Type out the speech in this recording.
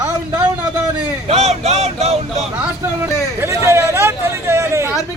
Down down Adani. Down down down down. రాష్ట్రంలోని తెలియజేయాలా, తెలియజేయాలి. కార్మిక.